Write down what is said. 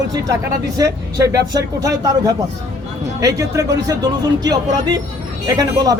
বলছি টাকাটা দিছে সেই ব্যবসায়ীর কোঠায় তারও ভ্যাপ আছে। এই ক্ষেত্রে বলেছে দুজন কি অপরাধী এখানে বলা হবে।